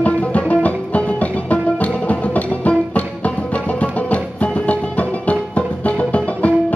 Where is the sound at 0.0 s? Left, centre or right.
Left.